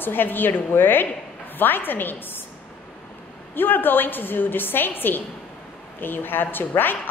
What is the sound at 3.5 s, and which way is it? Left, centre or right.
A woman's voice, left.